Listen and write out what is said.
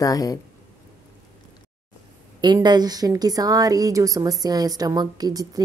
है। इनडाइजेशन की सारी जो समस्याएं, स्टमक की जितनी।